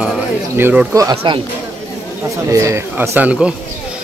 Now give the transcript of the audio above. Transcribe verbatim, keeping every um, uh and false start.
New रोडको आसान, ए आसानको।